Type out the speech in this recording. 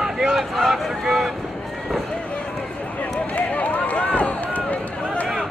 Kayla's rocks are good.